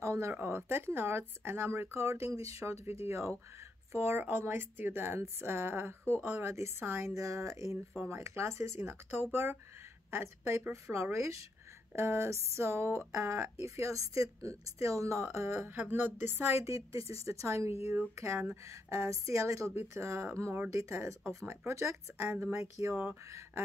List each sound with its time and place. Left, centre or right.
0.0 s a sound: right
0.3 s a woman's voice: right
15.7 s a woman's voice: right
22.4 s a woman's voice: right